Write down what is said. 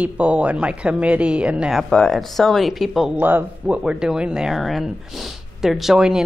People and my committee in Napa, and so many people love what we're doing there, and they're joining.